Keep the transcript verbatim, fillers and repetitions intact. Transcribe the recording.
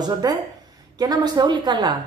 Και να είμαστε όλοι καλά.